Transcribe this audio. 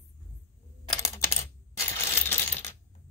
(no speech)